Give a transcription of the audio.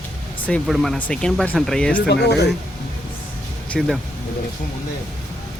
So ఇప్పుడు మన second person try చేస్తున్నాడు, చూద్దాం.